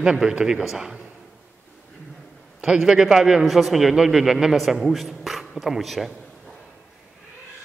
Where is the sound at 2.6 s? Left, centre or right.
Centre.